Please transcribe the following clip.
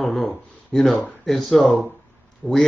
don't know, and so we